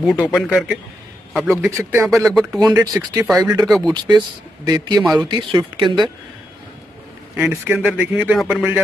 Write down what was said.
Boot open करके आप लोग देख सकते हैं यहाँ पर लगभग 265 लीटर का बूट स्पेस देती है मारुति स्विफ्ट के अंदर। एंड इसके अंदर देखेंगे तो यहाँ पर मिल जाता।